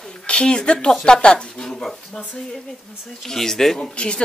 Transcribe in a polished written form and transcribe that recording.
Кийизди токтотот. Masayı, evet, masayı Кийизди. Кийизди.